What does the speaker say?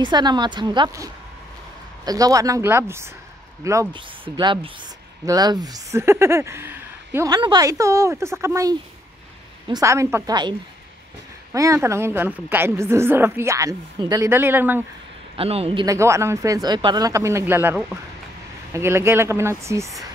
Isa ng mga tanggap. Gawa ng gloves. Gloves, gloves, gloves. Yung ano ba ito? Ito sa kamay. Yung sa amin pagkain. Maya tanongin ko anong pagkain. Basta sarap yan. Dali-dali lang ng anong ginagawa namin, friends. Oy, para lang kami naglalaro. Nagilagay lang kami ng cheese.